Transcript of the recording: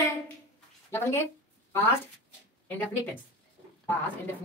हैं? क्या पढ़ेंगे? Past indefinite tense. Past indefinite.